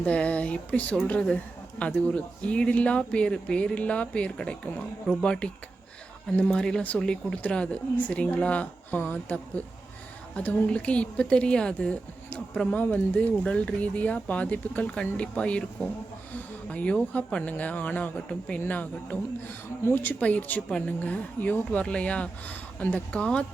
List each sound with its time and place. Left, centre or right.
0.0 s a woman's voice: centre